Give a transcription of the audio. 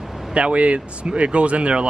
That way it goes in there a lot.